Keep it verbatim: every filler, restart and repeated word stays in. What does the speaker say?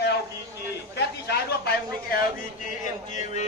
L P G แก๊สที่ใช้ทั่วไปมันมี L P G N G V.